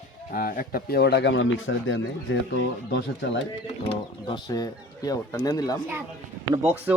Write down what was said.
একটা পিয়াওয়াট আগে আমরা মিক্সারে দিয়ে নিই, যেহেতু 10-এ চালাই, তো 10-এ পিয়াওয়াটটা নিয়ে নিলাম। মানে বক্সে।